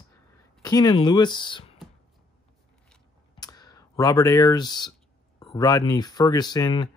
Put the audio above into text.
Keenan Lewis, Robert Ayers, Rodney Ferguson,